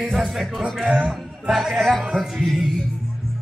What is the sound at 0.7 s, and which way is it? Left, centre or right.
Speech, right.